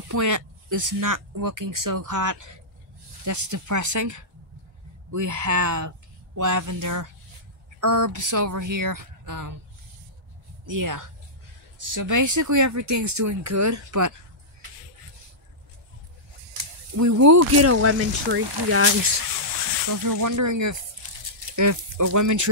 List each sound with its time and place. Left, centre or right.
0.1 s speech: right
10.6 s speech: right
16.9 s speech: right
19.9 s speech: right